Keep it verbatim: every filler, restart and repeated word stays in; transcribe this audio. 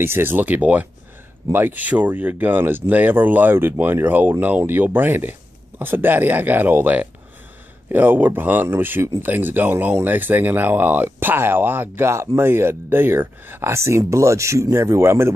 He says, looky, boy, make sure your gun is never loaded when you're holding on to your brandy. I said, Daddy, I got all that. You know, we're hunting, we're shooting, things are going on. Next thing you know, I'm like, pow, I got me a deer. I seen blood shooting everywhere. I mean, it